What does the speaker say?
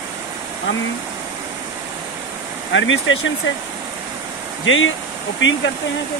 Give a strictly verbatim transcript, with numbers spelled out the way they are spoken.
हम एडमिनिस्ट्रेशन से यही अपील करते हैं कि।